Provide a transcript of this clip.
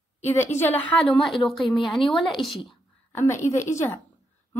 إذا إجا لحاله ما إله قيمة، يعني ولا إشي. أما إذا إجا.